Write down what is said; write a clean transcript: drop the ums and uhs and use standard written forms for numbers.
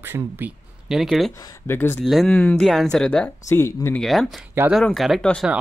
Option B. ಏನಕ್ಕೆ ಹೇಳಿ? Because lengthy answer ಇದೆ. ಸಿ, ನಿನಗೆ ಯಾವ್ದಾದ್ರು ಒಂದು ಕರೆಕ್ಟ್.